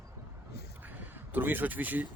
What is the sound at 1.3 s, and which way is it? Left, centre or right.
Speech, right.